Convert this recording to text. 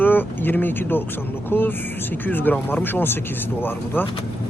22.99, 800 gram varmış, 18 dolar bu da.